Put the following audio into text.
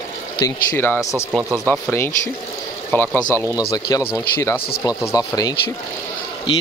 Tem que tirar essas plantas da frente. Falar com as alunas aqui, elas vão tirar essas plantas da frente e